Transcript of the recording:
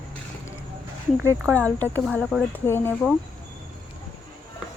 Great করা আলুটাকে ভালো করে ধুয়ে নেব।